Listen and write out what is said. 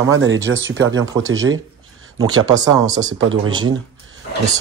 Elle est déjà super bien protégée. Donc il n'y a pas ça, hein, ça c'est pas d'origine. Mais